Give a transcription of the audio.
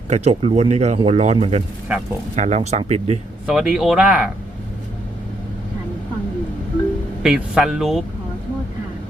กระจกล้วนนี่ก็หัวร้อนเหมือนกัน ครับผม อ่ะลองสั่งปิดดิ สวัสดีโอรา ฉันฟังอยู่ ปิดซันรูฟ ขอโทษค่ะ